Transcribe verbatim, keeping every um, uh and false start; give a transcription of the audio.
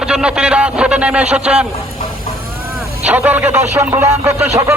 জন্য তিনি রাজপথে নেমে এসেছেন, সকলকে দর্শন প্রদান করছেন সকল।